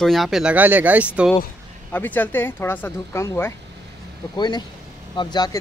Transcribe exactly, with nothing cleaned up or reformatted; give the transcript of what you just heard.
तो यहाँ पे लगा लिया गाइस। तो अभी चलते हैं, थोड़ा सा धूप कम हुआ है तो कोई नहीं, अब जाके।